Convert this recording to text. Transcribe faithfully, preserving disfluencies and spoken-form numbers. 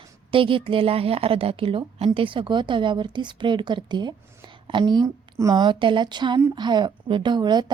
ते घेतलेलं आहे अर्धा किलो आणि ते सगळं तव्यावरती स्प्रेड करते आणि मग त्याला छान ह ढवळत.